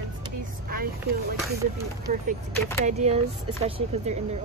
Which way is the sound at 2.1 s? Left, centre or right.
Right.